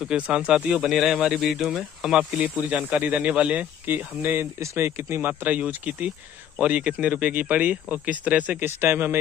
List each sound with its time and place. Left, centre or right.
0.0 s speech: centre
2.1 s speech: centre
3.8 s speech: right